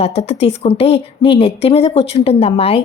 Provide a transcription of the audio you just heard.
దత్తత తీసుకుంటే నీ నెత్తి మీద కూర్చుంటుందమ్మాయి.